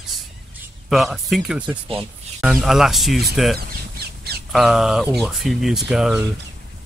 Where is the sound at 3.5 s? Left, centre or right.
Right.